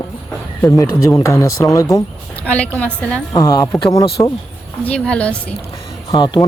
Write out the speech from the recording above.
এই মেয়েটার জীবন কাহিনী। আসসালামু আলাইকুম। ওয়ালাইকুম আসসালাম। আপু কেমন আছো? জি ভালো আছি। হ্যাঁ, তোমার।